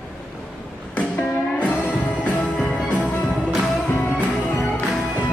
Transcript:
(no speech)